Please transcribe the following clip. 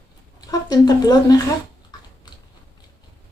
ชอบกินสับปะรดไหมคะ?